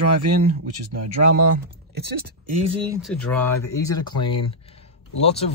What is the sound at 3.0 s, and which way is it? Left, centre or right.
A man's voice, centre.